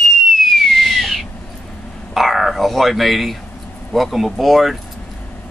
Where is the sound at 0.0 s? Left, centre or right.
Centre.